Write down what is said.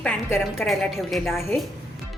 Pan गरम करायला ठेवलेला आहे.